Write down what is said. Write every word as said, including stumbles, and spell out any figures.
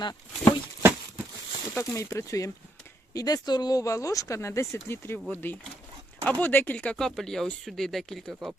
На... Ой, отак ми і працюємо. Йде столова ложка на десять літрів води. Або декілька капель, я ось сюди декілька капель.